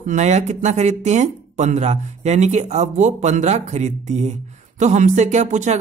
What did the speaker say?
नया कितना खरीदती है? 15, यानी कि अब वो 15 खरीदती है। तो हमसे क्या पूछा?